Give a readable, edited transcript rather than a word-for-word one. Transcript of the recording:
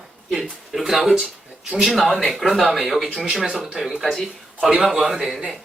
1 이렇게 나오겠지. 중심 나왔네. 그런 다음에 여기 중심에서부터 여기까지 거리만 구하면 되는데.